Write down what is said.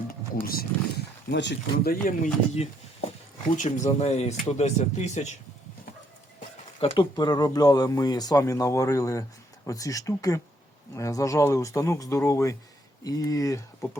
В курсі. Значить, продаємо ми її, хочемо за неї 110 тисяч. Каток переробляли, ми самі наварили оці штуки, зажали устанок здоровий і.